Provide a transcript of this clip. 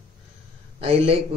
I like.